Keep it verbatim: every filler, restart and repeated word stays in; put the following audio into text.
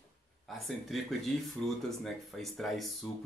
A centrífuga de frutas, né, que extrai suco.